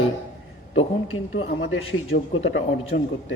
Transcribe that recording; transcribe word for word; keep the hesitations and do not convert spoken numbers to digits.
তখন কিন্তু আমাদের সেই যোগ্যতাটা অর্জন করতে।